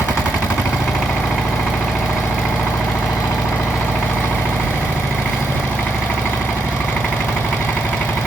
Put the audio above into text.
(no speech)